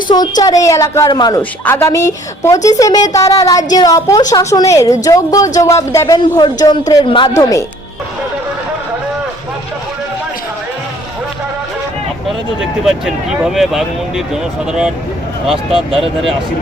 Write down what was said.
সোচ্চার এই এলাকার মানুষ। আগামী 25শে মে তারা রাজ্যের অপশাসনের যোগ্য জবাব দেবেন ভোটযন্ত্রের মাধ্যমে। আপনারা তো দেখতে পাচ্ছেন কিভাবে বাঘমুন্ডির জনসাধারণ রাস্তার ধারে ধারে।